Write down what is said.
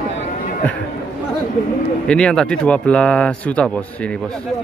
Ini yang tadi 12 juta, Bos. Ini, Bos.